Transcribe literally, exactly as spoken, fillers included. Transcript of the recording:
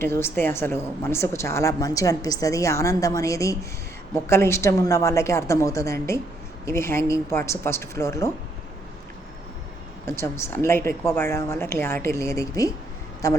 చూస్తే అసలు మనసుకు చాలా మంచిగా అనిపిస్తుంది. ఆనందం అనేది మొక్కలు ఇష్టం ఉన్న వాళ్ళకే అర్థమవుతుందండి. ఇవి hanging pots first ఫ్లోర్లో. కొంచెం సన్లైట్ ఎక్కువ పడడం వల్ల క్లారిటీ లేదు ఇవి. తమ.